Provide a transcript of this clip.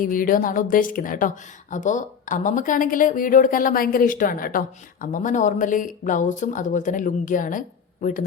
ഈ വീഡിയോ എന്നാണ് ഉദ്ദേശിക്കുന്നത് കേട്ടോ. അപ്പോൾ അമ്മമ്മക്കാണെങ്കിൽ വീഡിയോ എടുക്കാനെല്ലാം ഭയങ്കര ഇഷ്ടമാണ് കേട്ടോ. അമ്മമ്മ നോർമലി ബ്ലൗസും അതുപോലെ തന്നെ ലുങ്കിയാണ് വീട്ടിൽ നിന്ന്.